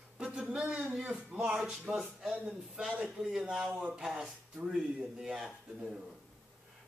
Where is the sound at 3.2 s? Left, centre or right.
Centre.